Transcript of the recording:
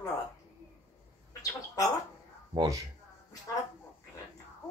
Može.